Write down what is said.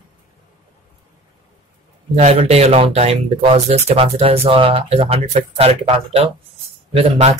That will take a long time because this capacitor is a 100 farad capacitor with a max